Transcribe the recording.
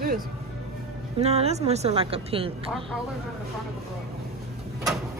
This. No, that's more so like a pink. Our colors are in the front of the book.